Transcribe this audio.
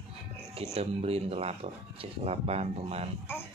គេទៅរៀនកលាប់ចេះកលាប់បានប្រហែល។